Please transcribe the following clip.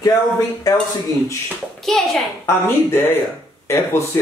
Kelvin, é o seguinte. Que, Jaime? A minha ideia é você